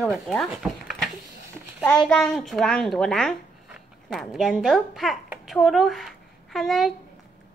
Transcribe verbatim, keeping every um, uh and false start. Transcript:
읽어볼게요. 빨강, 주황, 노랑, 그다음 연두, 파, 초록, 하늘.